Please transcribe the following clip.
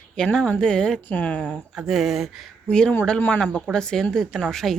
ஏன்னா வந்து அது உயிரும் உடலுமா நம்ம கூட சேர்ந்து இத்தனை வருஷம்.